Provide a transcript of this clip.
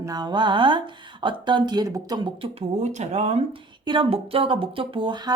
나와 어떤 뒤에 목적, 목적 보어처럼 이런 목적어가 목적 보어.